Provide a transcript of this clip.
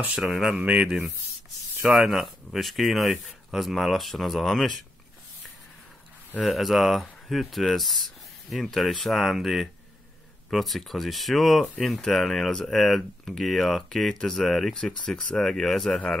Lassan, ami nem made in China, vagy kínai, az már lassan az a hamis. Ez a hűtő, ez Intel és AMD procikhoz is jó. Intelnél az LGA 2000 XXX, LGA 13.